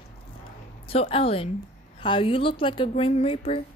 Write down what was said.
So Ellen, how you look like a Grim Reaper?